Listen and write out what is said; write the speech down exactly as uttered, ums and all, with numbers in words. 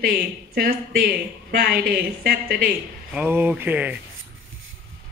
Thursday, Friday, Saturday. โอเค.